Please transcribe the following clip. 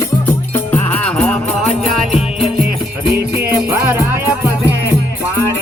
આ હોમો ચાલીને રીસે ભરાય પસે. પાડે.